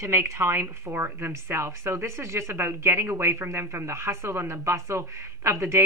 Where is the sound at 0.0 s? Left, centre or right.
Right.